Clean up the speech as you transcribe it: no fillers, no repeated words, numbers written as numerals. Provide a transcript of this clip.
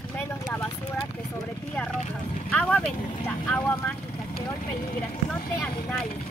Menos la basura que sobre ti arrojan. Agua bendita, agua mágica que hoy peligras, no te aminales.